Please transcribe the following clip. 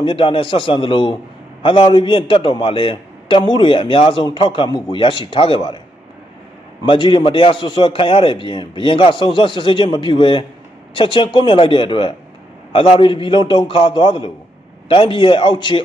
မေတ္တာနဲ့ဆက်ဆံသလို ဟံသာဝတီဘုရင်တပ်တော်မှာလည်း တပ်မှူးတွေရဲ့အများဆုံးထောက်ခံမှုကိုရရှိထားခဲ့ပါတယ်။အမတ်ကြီးတွေမတရားစွပ်စွဲခံရတဲ့အပြင် ဘုရင်ကစုံစမ်းစစ်ဆေးခြင်းမပြုဘဲ ချက်ချင်းကွပ်မျက်လိုက်တဲ့အတွက် ဟံသာဝတီပြည်လုံးတုန်ခါသွားသလို တိုင်းပြည်ရဲ့အောက်ခြေ